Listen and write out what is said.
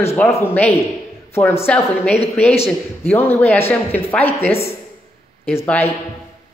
Baruch Hu made for himself when he made the creation, the only way Hashem can fight this is by